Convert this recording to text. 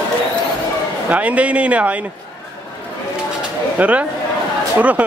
हाँ, इंदे इने, इने, हाँ, इने। अरे, अरे।